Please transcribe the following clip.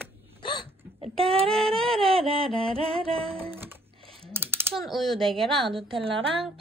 따라라라라라라. 순우유 4개랑 누텔라랑.